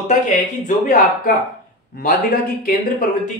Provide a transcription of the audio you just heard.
होता क्या है कि जो भी आपका माध्यिका की केंद्र प्रवृत्ति।